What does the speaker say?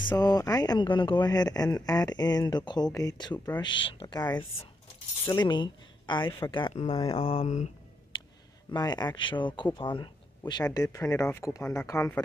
So I am gonna go ahead and add in the Colgate toothbrush, but guys, silly me, I forgot my actual coupon, which I did print it off coupon.com for.